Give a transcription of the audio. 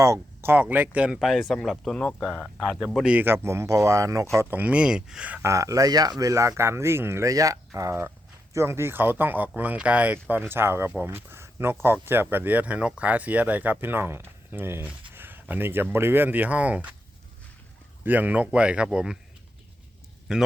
คอกเล็กเกินไปสำหรับตัวนกก็อาจจะบ่ดีครับผมเพราะว่านกเขาต้องมี ระยะเวลาการวิ่งระยะ ช่วงที่เขาต้องออกกำลังกายตอนเช้าครับผม นกคอกแคบก็เดียดให้นกขาเสียได้ครับพี่น้องนี่ อันนี้จะบริเวณที่เฮา เลี้ยงนกไว้ครับผม